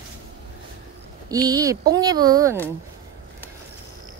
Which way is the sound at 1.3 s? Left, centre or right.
Centre.